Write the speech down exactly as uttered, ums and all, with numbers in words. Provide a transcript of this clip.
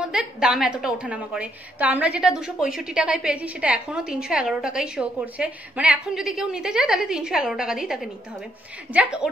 মধ্যে দাম এতটা ওঠানামা করে। তো আমরা যেটা দুশো পঁয়ষট্টি টাকায় পেয়েছি সেটা এখনও তিনশো এগারো টাকায় শো করছে। মানে এখন যদি কেউ নিতে চায় তাহলে তিনশো এগারো টাকা দিয়েই তাকে নিতে হবে। যাক।